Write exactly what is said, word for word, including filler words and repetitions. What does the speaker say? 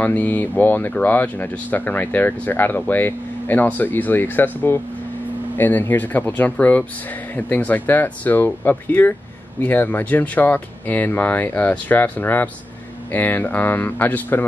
On the wall in the garage, and I just stuck them right there because they're out of the way and also easily accessible. And then here's a couple jump ropes and things like that. So up here we have my gym chalk and my uh, straps and wraps, and um, I just put them